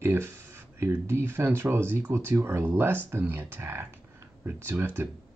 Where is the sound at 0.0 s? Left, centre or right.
Right.